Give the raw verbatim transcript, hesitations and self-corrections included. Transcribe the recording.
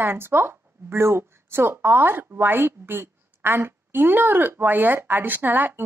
Stands for blue. So R Y B. And இன்னொரு wire அடிஷ்னலாக.